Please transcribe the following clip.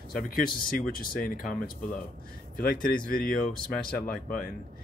So I'd be curious to see what you say in the comments below. If you like today's video, smash that like button.